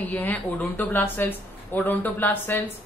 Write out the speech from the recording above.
ये हैं odontoblast cells. Odontoblast cells.